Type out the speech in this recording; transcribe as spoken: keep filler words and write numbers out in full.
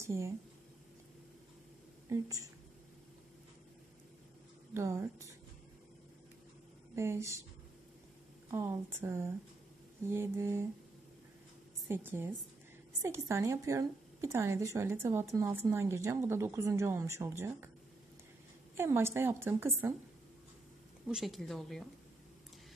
iki, üç, dört, beş, altı, yedi, sekiz. sekiz tane yapıyorum. Bir tane de şöyle tığ battının altından gireceğim. Bu da dokuzuncu olmuş olacak. En başta yaptığım kısım bu şekilde oluyor.